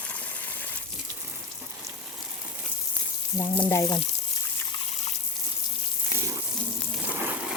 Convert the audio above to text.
ล้างบันไดก่อน